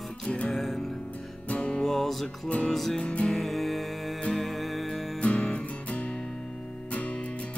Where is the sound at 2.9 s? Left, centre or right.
Left.